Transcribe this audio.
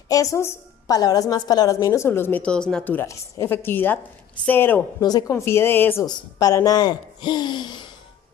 Esos, palabras más, palabras menos, son los métodos naturales. Efectividad cero, no se confíe de esos, para nada.